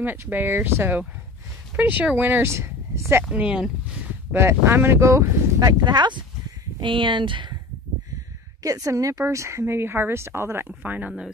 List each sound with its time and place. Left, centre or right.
0.0 s speech: right
3.3 s speech: centre
4.3 s speech: right
5.6 s speech: right
6.8 s speech: right
8.6 s a woman's voice: right
10.7 s speech: centre